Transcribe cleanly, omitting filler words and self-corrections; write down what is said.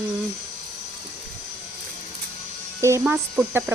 ಏಮಾಸ್ ಪುಟ್ಟ.